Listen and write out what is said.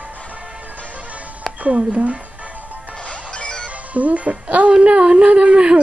Gordon. Ooh, oh no, another mirror.